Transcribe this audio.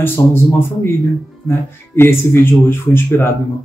Nós somos uma família, né? E esse vídeo hoje foi inspirado em uma